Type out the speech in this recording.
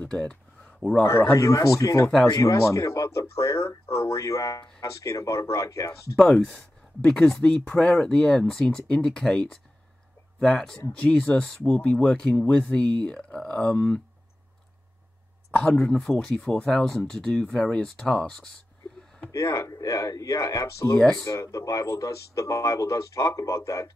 The dead, or rather 144,001. Are you asking about the prayer, or were you asking about a broadcast? Both, because the prayer at the end seemed to indicate that Jesus will be working with the 144,000 to do various tasks. Yeah, absolutely. Yes. The Bible does talk about that.